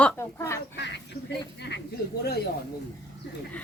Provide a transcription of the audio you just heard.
ชื่อกูเด้อหย่อนมึง.